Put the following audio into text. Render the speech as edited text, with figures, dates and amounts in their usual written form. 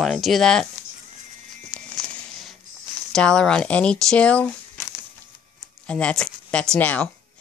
Want to do that. Dollar on any two. And that's now.